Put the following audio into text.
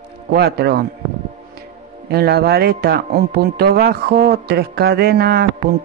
4. En la vareta un punto bajo, 3 cadenas, punto.